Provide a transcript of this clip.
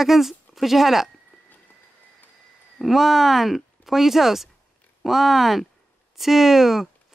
Seconds. Put your head up. 1. Point your toes. 1, 2.